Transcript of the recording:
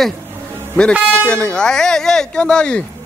Miren cómo tienen. ¡Ay, ey, ey! ¿Qué onda ahí?